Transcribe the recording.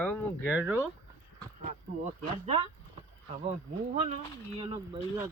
હવે હું ઘેર જઉં. હા, તું હવે ઘેર જા. હવે હું હે ને એનો બૈરા.